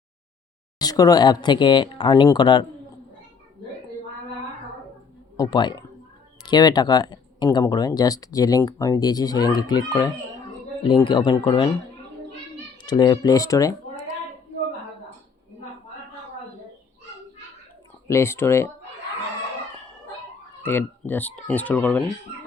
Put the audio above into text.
করো অ্যাপ থেকে আর্নিং করার উপায়, কীভাবে টাকা ইনকাম করবেন। জাস্ট যে লিঙ্ক আমি দিয়েছি সেই লিঙ্কে ক্লিক করে লিঙ্কে ওপেন করবেন, চলে যাবে প্লে স্টোরে। প্লে স্টোরে থেকে জাস্ট ইনস্টল করবেন।